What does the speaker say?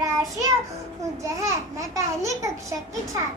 राशि है। मैं पहली कक्षा की छात्रा।